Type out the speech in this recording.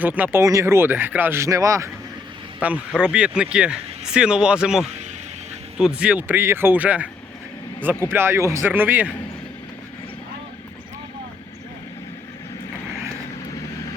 На повні груди. Якраз жнива, там робітники сіно возимо. Тут ЗІЛ приїхав вже, закупляю зернові.